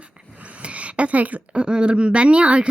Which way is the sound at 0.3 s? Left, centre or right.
Right.